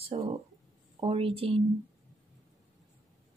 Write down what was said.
So origin.